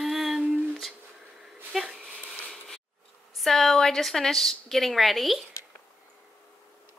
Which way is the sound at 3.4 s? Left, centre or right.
Centre.